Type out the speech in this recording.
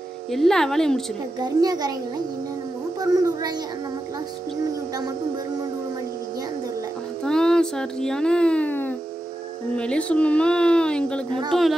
எல்லா வேலையும் முடிச்சிருவேன். கர்ணியாக்காரங்கெல்லாம் என்னென்னமோ பெர்மனண்ட் விட்றாங்க. நமக்கெல்லாம் ஸ்பின் பண்ணி விட்டா மட்டும் பெர்மனண்ட் விட மாட்டேங்குது, ஏன்னு தெரில. அதான் சரியான உண்மையிலேயே சொல்லணும்னா எங்களுக்கு மட்டும்.